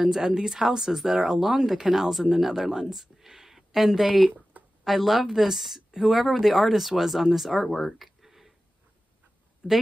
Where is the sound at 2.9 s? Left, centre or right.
Centre.